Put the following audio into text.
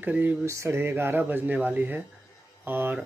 करीब 11:30 बजने वाली है और।